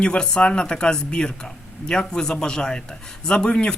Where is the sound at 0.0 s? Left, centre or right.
Centre.